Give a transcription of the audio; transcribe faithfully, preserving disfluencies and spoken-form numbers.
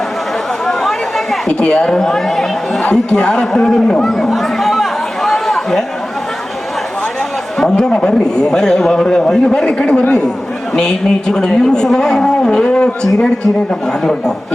ಈಕೆ ಯಾರು? ಈಕೆ ಯಾರ ತಿಳಿದ್ರಿ ನೀವು? ಮಂಜಣ್ಣ, ಬರ್ರಿ. ಬರ್ರಿ ಹುಡುಗ. ಇಲ್ಲಿ ಬರ್ರಿ, ಈ ಕಡೆ ಬರ್ರಿ. ನೀ ನೀ ಈಚೆ ಕಡೆ. ನಿಮ್ಮ ಸಲುವಾಗಿ ನಾವು ಚೀರಾಡಿ ಚೀರಾಡಿ ನಮ್ಗೆ ಹಾನಿ ಹೊಂಟಾವ.